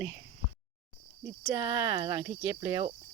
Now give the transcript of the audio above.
นี่จ้า หลังที่เก็บแล้ว